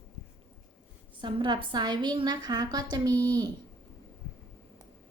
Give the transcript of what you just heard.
สำหรับสายวิ่งนะคะก็จะมี